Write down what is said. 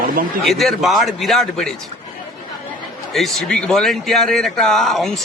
এদের বাড় বিরাট বেড়েছে। এই সিভিক ভলেন্টিয়ারের একটা অংশ।